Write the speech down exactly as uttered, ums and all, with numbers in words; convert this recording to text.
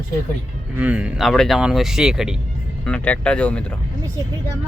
શેખડી. હમ આપણે જવાનું હોય શેખડી. અને ટ્રેક્ટર જવું મિત્રો. અમે શેખડી ગામમાં.